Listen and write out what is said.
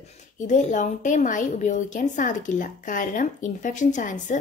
ഇത് ലോങ് ടൈമായി ഉപയോഗിക്കാൻ സാധിക്കില്ല, കാരണം ഇൻഫെക്ഷൻ ചാൻസ്.